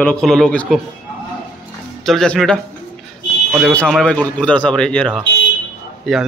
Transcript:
चलो खोलो लोग इसको। चलो जैस्मिन बेटा। और देखो सामने भाई गुरुद्वारा साहब ये रहा, यहाँ।